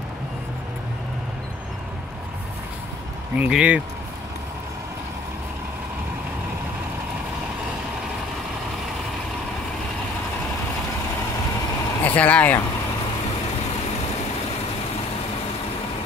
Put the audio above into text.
Une grue. SLR.